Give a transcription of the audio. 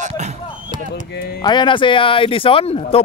Ayan na si Edison. 2.